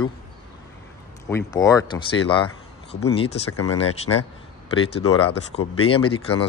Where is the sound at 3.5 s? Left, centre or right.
Left.